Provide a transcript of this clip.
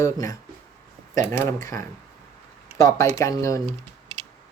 กนะ แต่น่ารำคาญ ต่อไปการเงิน